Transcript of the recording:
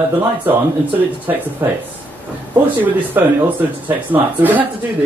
The light's on until it detects a face. Fortunately, with this phone, it also detects light. So we're going to have to do